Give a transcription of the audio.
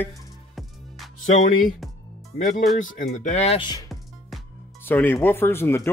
Sony middlers in the dash, Sony woofers in the